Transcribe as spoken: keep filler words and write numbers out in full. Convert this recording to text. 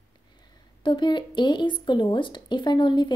तो फिर A is closed if and only।